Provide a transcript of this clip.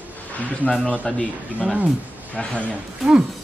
Ini pesanan lo tadi gimana rasanya?